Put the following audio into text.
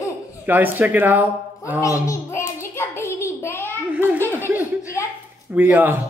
Guys, check it out. Baby bear, you got baby bear. We